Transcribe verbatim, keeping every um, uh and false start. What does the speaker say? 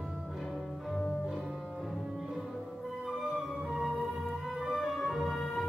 (no speech)